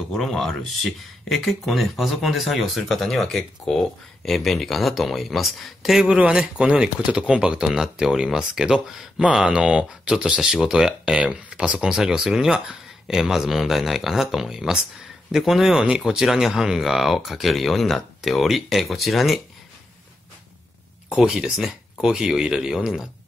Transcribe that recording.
ところもあるし、結構ね、パソコンで作業する方には結構、便利かなと思います。テーブルはね、このようにちょっとコンパクトになっておりますけど、まあ、ちょっとした仕事や、パソコン作業するには、まず問題ないかなと思います。で、このようにこちらにハンガーをかけるようになっており、こちらにコーヒーですね。コーヒーを入れるようになっ